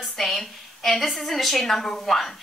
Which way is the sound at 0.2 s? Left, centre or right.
Centre.